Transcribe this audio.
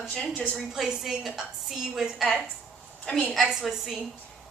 Function, just replacing c with x, I mean x with c.